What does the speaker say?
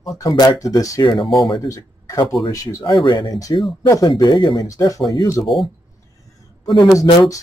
I'll come back to this here in a moment. There's a couple of issues I ran into. Nothing big. I mean, it's definitely usable. But in his notes,